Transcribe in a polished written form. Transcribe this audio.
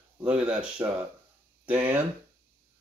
Look at that shot. Dan.